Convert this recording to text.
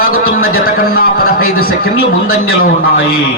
సాగుతున్న జత కన్నా 15 సెకండ్లు ముందంజలో ఉన్నాయి.